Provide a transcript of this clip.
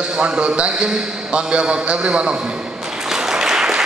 Just want to thank him on behalf of every one of you.